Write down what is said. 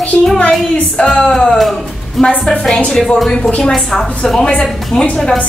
Pouquinho mais pra frente, ele evolui um pouquinho mais rápido, tá bom? Mas é muito legal.